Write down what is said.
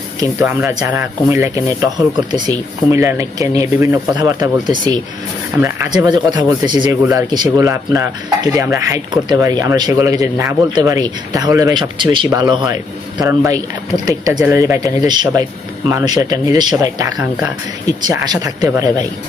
কিন্তু আমরা যারা কুমিল্লাকে নিয়ে টহল করতেছি, কুমিল্লাকে নিয়ে বিভিন্ন কথাবার্তা বলতেছি, আমরা আজে বাজে কথা বলতেছি যেগুলো আর কি, সেগুলো আপনার যদি আমরা হাইড করতে পারি, আমরা সেগুলোকে যদি না বলতে পারি, তাহলে ভাই সবচেয়ে বেশি ভালো হয়। কারণ ভাই প্রত্যেকটা জেলারই ভাই একটা নিজস্ব ভাই মানুষের একটা নিজস্ব ভাই একটা আকাঙ্ক্ষা, ইচ্ছা, আশা থাকতে পারে ভাই।